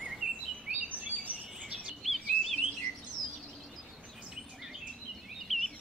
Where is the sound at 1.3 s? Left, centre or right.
Right.